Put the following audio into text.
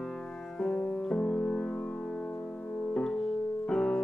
(no speech)